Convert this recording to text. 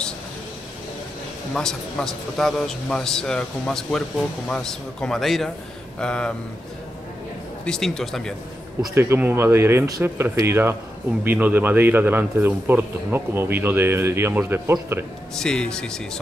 Más afrutados, con más cuerpo, con madeira, distintos también. Usted como madeirense preferirá un vino de Madeira delante de un Porto, ¿no? Como vino de, diríamos, de postre. Sí.